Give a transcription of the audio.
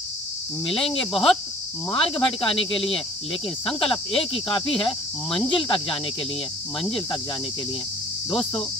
मिलेंगे बहुत मार्ग भटकाने के लिए, लेकिन संकल्प एक ही काफ़ी है मंजिल तक जाने के लिए, मंजिल तक जाने के लिए। दोस्तों।